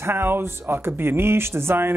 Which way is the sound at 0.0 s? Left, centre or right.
Right.